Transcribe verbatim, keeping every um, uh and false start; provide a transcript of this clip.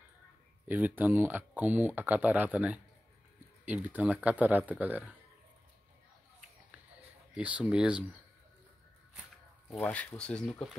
Evitando a, como a catarata, né? Evitando a catarata, galera. Isso mesmo. Eu acho que vocês nunca